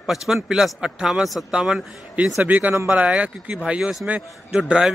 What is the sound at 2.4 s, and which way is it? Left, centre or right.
A man's voice, right.